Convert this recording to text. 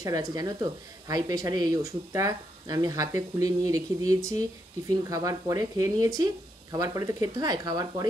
আছে জানো তো, হাই প্রেশারে এই ওষুধটা আমি হাতে খুলে নিয়ে রেখে দিয়েছি। টিফিন খাবার পরে খেয়ে নিয়েছি, খাবার পরে তো খেতে হয়, খাওয়ার পরে।